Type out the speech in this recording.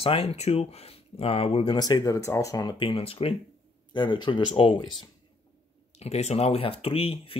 Assigned to. We're going to say that it's also on the payment screen and it triggers always. Okay, so now we have three